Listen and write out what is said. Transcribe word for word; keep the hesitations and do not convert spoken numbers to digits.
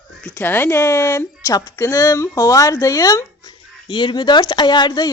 Bir tanem, çapkınım, hovardayım, yirmi dört ayardayım.